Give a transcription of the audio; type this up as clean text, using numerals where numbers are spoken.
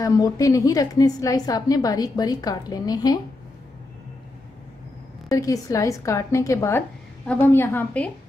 मोटे नहीं रखने स्लाइस, आपने बारीक बारीक काट लेने हैं। की स्लाइस काटने के बाद अब हम यहाँ पे